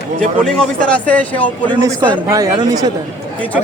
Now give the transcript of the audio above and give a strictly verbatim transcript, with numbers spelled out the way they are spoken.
যে polling officer আছে সে polling officer ভাই আরো নিচে দেন। কিছু।